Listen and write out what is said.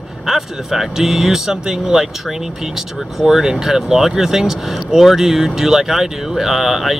After the fact, do you use something like TrainingPeaks to record and kind of log your things, or do you do like I do? I